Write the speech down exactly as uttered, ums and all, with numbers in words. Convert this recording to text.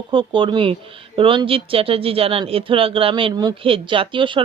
কর্মী রঞ্জিত চ্যাটার্জি জানান, এথোরা গ্রামের মুখে জাতীয় সড়ক।